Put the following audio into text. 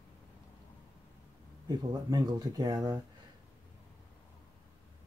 People that mingle together.